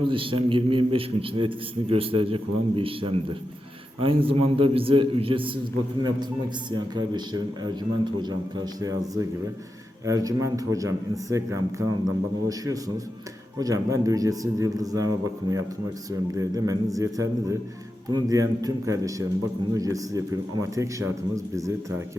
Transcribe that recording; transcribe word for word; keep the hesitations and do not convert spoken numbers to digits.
İşlem yirmi yirmi beş gün içinde etkisini gösterecek olan bir işlemdir. Aynı zamanda bize ücretsiz bakım yaptırmak isteyen kardeşlerim, Ercüment Hocam karşıda yazdığı gibi Ercüment Hocam Instagram kanalından bana ulaşıyorsunuz. Hocam ben de ücretsiz yıldızname bakımı yaptırmak istiyorum diye demeniz yeterlidir. Bunu diyen tüm kardeşlerim bakımını ücretsiz yapıyorum ama tek şartımız bizi takip